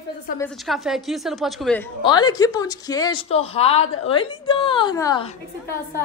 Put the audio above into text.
Fez essa mesa de café aqui, você não pode comer. Olha aqui, pão de queijo, torrada. Oi, lindona. Como é que você tá,